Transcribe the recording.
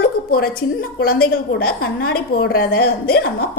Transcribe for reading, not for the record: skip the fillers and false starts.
ஸ்கூலுக்கு போகிற சின்ன குழந்தைகள் கூட கண்ணாடி போடுறத வந்து நம்ம